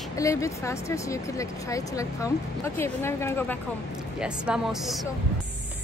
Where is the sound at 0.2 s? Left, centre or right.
Centre.